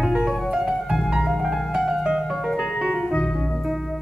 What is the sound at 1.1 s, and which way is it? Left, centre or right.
Piano, centre.